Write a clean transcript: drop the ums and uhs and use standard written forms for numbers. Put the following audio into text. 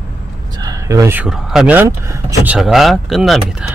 자, 이런 식으로 하면 주차가 끝납니다.